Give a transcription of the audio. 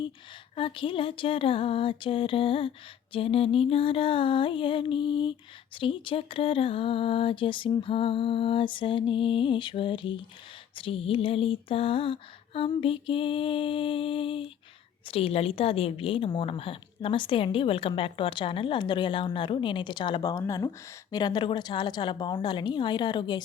అఖిల చరాచర జనని నారాయణి శ్రీచక్రరాజసింహాసనేశ్వరి శ్రీలలితా అంబికే. శ్రీ లలితాదేవ్యై నమో నమః. నమస్తే అండి, welcome back to our channel. అందరూ ఎలా ఉన్నారు? నేనైతే చాలా బాగున్నాను. మీరందరూ కూడా చాలా చాలా బాగుండాలని, ఆయురారోగ్య.